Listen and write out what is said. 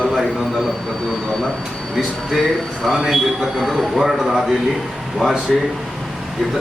ಅಲ್ಲ, ಇನ್ನೊಂದಲ್ಲ, ಪ್ರತಿಯೊಂದು ಅಲ್ಲ. ನಿಷ್ಠೆ ಸಹನೆಯಿಂದ ಇರ್ತಕ್ಕಂಥದ್ದು ಹೋರಾಟದ ಹಾದಿಯಲ್ಲಿ ಭಾಷೆ.